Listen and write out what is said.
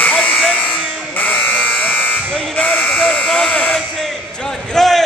I present to you the United States bobsleigh team.